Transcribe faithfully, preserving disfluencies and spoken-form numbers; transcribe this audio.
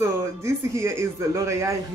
So this here is the L'Oreal.